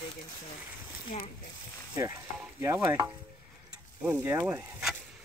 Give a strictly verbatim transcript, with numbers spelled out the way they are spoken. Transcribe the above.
Yeah. Here, get away. Come on, get away.